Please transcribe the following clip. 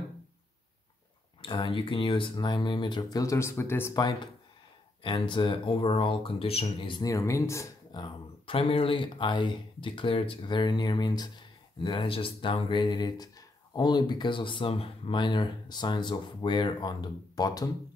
You can use 9mm filters with this pipe, and the overall condition is near mint. Primarily, I declared very near mint, and then I just downgraded it only because of some minor signs of wear on the bottom.